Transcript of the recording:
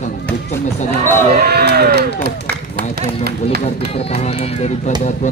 Dicemes saja ya Makin menggelegar di pertahanan daripada tuan.